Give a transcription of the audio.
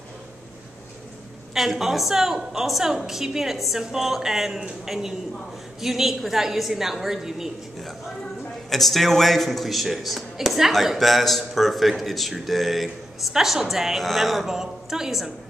And also keeping it simple and unique without using that word unique. Yeah. And stay away from cliches. Exactly. Like best, perfect, it's your day. Special day, memorable. Don't use them.